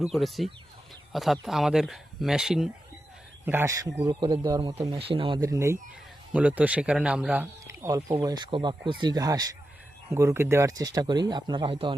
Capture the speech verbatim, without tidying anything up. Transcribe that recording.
করেছি। অর্থাৎ আমাদের মেশিন, ঘাস গুঁড়ো করে দেওয়ার মতো মেশিন আমাদের নেই মূলত, সে কারণে আমরা অল্প বয়স্ক বা কচি ঘাস গরুকে দেওয়ার চেষ্টা করি। আপনারা হয়তো।